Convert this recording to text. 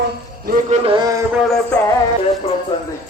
నీకు లోబడతా. స్తోత్రం తండ్రి.